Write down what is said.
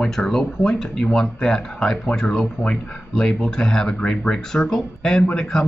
Point or low point. You want that high point or low point label to have a grade break circle. And when it comes